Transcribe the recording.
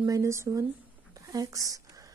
Minus 1 x.